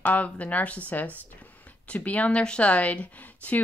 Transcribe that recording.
Of the narcissist to be on their side, to